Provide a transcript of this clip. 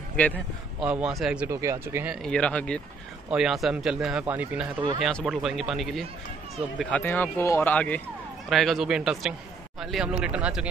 गए थे और वहाँ से एग्जिट होके आ चुके हैं। ये रहा गेट और यहाँ से हम चलते हैं, पानी पीना है तो यहाँ से बॉटल भरेंगे पानी के लिए। सब दिखाते हैं आपको और आगे रहेगा जो भी इंटरेस्टिंग। फाइनली हम लोग रिटर्न आ चुके हैं।